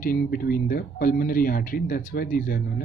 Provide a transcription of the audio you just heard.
In between the pulmonary artery, that's why these are known